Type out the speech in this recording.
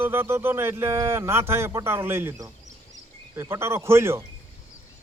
જતો હતો ને એટલે ના થાય પટારો લઈ લીધો. તો એ પટારો ખોલ્યો.